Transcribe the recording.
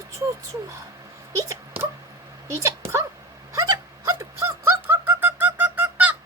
추추 이제 콩 이제 콩 하자 하자.